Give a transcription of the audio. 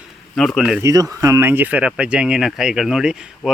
ನೋಡ್ಕೊಂಡಿರಿ. ಇದು ಮ್ಯಾಂಜಿಫೆರಾ ಪಜ್ಜಂಗಿನ ಕಾಯಿಗಳು ನೋಡಿ.